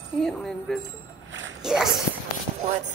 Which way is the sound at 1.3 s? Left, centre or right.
Right.